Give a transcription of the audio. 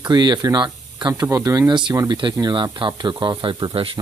If you're not comfortable doing this, you want to be taking your laptop to a qualified professional.